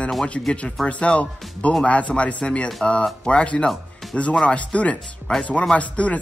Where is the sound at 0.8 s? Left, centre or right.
Left.